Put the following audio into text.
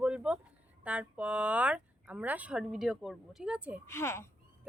বলবো, তারপর আমরা শর্ট ভিডিও করব, ঠিক আছে? হ্যাঁ।